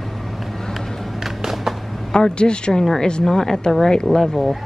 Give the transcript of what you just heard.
Our dish drainer is not at the right level.